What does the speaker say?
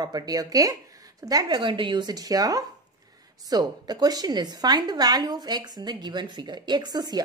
Property, okay? So that we are going to use it here. So the question is, find the value of x in the given figure. X is here.